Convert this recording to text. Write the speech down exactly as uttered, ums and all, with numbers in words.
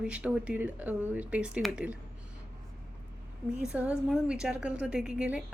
चविष्ट होतील, टेस्टी होतील. मी सहज म्हणून विचार करत होते की गेले.